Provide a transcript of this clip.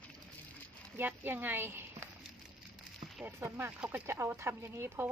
ยัดยังไง แต่ส่วนมากเขาก็จะเอาทำอย่างนี้เพราะ